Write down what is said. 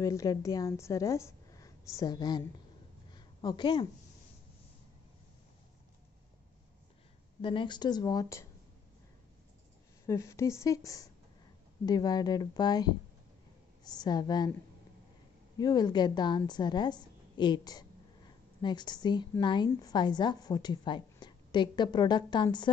Will get the answer as 7. Okay. The next is what? 56 divided by 7. You will get the answer as 8. Next, see, 9 5 are 45. Take the product answer.